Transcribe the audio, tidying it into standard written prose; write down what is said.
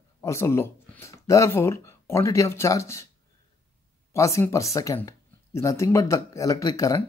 also low. Therefore, quantity of charge passing per second is nothing but the electric current.